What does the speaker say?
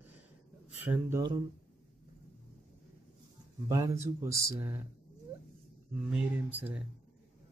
Friend دارم. بعد از او باز می‌ریم سر.